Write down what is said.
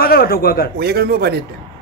Okwagala otokwagala? Oyagala oba nedda?